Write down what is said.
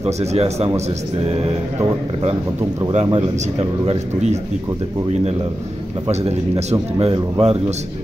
Entonces ya estamos preparando con todo un programa, la visita a los lugares turísticos, después viene la fase de eliminación primero de los barrios.